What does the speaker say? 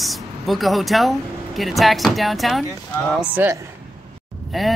Book a hotel, get a taxi downtown. All set.